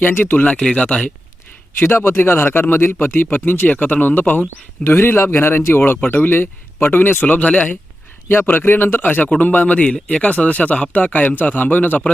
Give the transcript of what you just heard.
यांची तुलना केली जात आहे. शिधापत्रिकाधारकांमधील पती पत्नींची एकत्र नोंद पाहून दुहेरी लाभ घेणाऱ्यांची ओळख पटविणे सुलभ झाले आहे. या प्रक्रियेनंतर अशा कुटुंबामधील एका सदस्याचा हप्ता कायमचा थांबवण्याचा प्रयत्न.